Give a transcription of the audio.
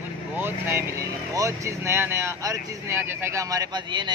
बहुत नए मिलेंगे, बहुत चीज़ नया नया, हर चीज़ नया। जैसा कि हमारे पास ये नया।